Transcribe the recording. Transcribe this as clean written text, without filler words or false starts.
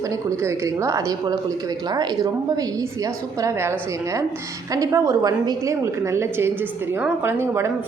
பண்ணி குளிக்க வைக்கிறீங்களோ அதே போல் குளிக்க வைக்கலாம். இது ரொம்பவே ஈஸியாக சூப்பராக வேலை செய்யுங்க. கண்டிப்பாக ஒரு 1 வீக்லேயே உங்களுக்கு நல்ல சேஞ்சஸ் தெரியும். குழந்தைங்க உடம்பு.